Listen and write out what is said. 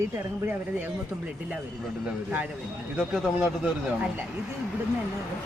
ഇറങ്ങുമ്പോഴേ അവരുടെ ദേഹം മൊത്തം ബ്ലഡിലാണ് വരുന്നത്. ബ്ലഡിലാ വരിക. താഴെ വരുന്നത്. ഇതൊക്കെ തമിഴ്നാട്ടിൽ നിന്ന് വരുന്നതാണോ? അല്ല, ഇത് ഇവിടുന്ന് തന്നെ.